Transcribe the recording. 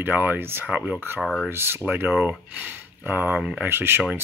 Dollies, Hot Wheel cars, Lego, actually showing